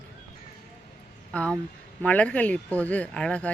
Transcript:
ஆம், மலர்கள் இப்போது அழகாய்.